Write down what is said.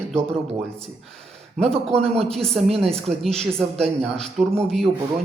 Добровольці. Ми виконуємо ті самі найскладніші завдання: штурмові, оборонні.